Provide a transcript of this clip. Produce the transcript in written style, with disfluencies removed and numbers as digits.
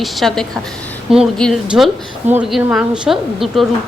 সাথে মুরগির ঝোল, মুরগির মাংস, দুটো রুটি।